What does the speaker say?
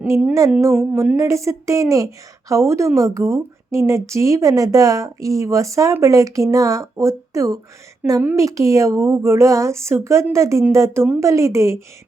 ನಿನ್ನನ್ನು ಮುನ್ನಡೆಸುತ್ತೇನೆ. ಹೌದು ಮಗು, ನಿನ್ನ ಜೀವನದ ಈ ಹೊಸ ಬೆಳಕಿನ ಹೊತ್ತು ನಂಬಿಕೆಯ ಹೂಗಳ ಸುಗಂಧದಿಂದ ತುಂಬಲಿದೆ.